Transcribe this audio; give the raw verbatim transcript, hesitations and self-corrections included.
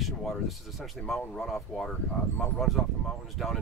Water. This is essentially mountain runoff water. Uh, runs off the mountains down.